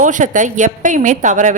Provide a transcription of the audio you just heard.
தோஷத்தை எப்பயுமே தவற.